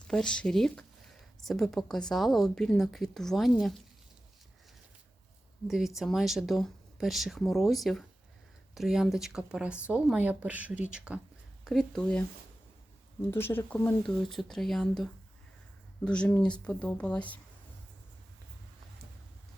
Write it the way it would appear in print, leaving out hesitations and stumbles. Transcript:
Перший рік себе показала обільне квітування. Дивіться, майже до перших морозів трояндочка Парасол, моя першорічка, квітує. Дуже рекомендую цю троянду. Дуже мені сподобалась.